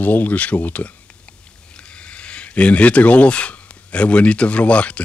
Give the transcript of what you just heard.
Volgeschoten. Een hittegolf hebben we niet te verwachten.